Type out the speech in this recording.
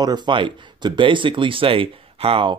Fight to basically say how